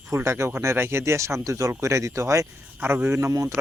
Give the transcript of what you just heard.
ফুলটাকে ওখানে রেখে দিয়ে শান্তি জল করে দিতে হয়। আরও বিভিন্ন মন্ত্র।